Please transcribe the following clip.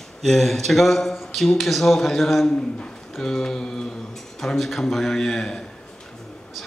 예, 제가 귀국해서 발견한 그 바람직한 방향의